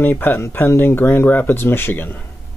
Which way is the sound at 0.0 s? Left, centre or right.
Left.